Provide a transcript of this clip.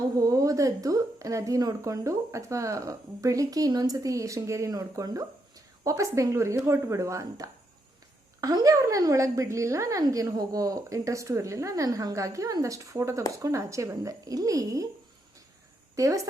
ಹೋದದ್ದು ನದಿ ನೋಡಿಕೊಂಡು ಅಥವಾ ಬೆಳಿಗ್ಗೆ ಇನ್ನೊಂದ್ಸತಿ ಶೃಂಗೇರಿ ನೋಡಿಕೊಂಡು ವಾಪಸ್ ಬೆಂಗಳೂರಿಗೆ ಹೊರಟು ಬಿಡುವ ಅಂತ. ಹಾಗೆ ಅವ್ರು ನಾನು ಒಳಗೆ ಬಿಡಲಿಲ್ಲ, ನನಗೇನು ಹೋಗೋ ಇಂಟ್ರೆಸ್ಟು ಇರಲಿಲ್ಲ. ನಾನು ಹಾಗಾಗಿ ಒಂದಷ್ಟು ಫೋಟೋ ತೆಗೆಸ್ಕೊಂಡು ಆಚೆ ಬಂದೆ. ಇಲ್ಲಿ ದೇವಸ್ಥಾನ.